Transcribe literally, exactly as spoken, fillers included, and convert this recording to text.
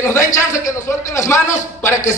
Nos den chance, que nos suelten las manos para que